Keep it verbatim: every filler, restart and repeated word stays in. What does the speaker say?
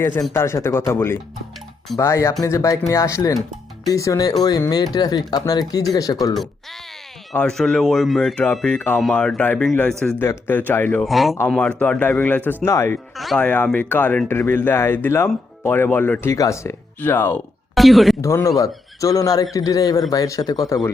আছেন, তার সাথে কথা বলি। ভাই, আপনি যে বাইক নিয়ে আসলেন, পিছনে ওই মেয়ে ট্রাফিক আপনারে কি জিজ্ঞাসা করলো? আসলে ওই মেয়ে ট্রাফিক আমার ড্রাইভিং লাইসেন্স দেখতে চাইলো। আমার তো আর ড্রাইভিং লাইসেন্স নাই, তাই আমি কারেন্টের বিল দেখাই দিলাম। পরে বললো ঠিক আছে, যাও। ধন্যবাদ। চলুন আরেকটি ড্রাইভার ভাইয়ের সাথে কথা বলি।